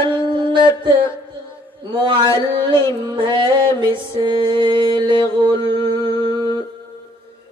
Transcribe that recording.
जन्नत मुअल्लिम है मिसल गुल।